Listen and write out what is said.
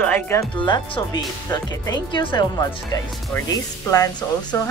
I got lots of it. Okay, thank you so much, guys, for these plants also.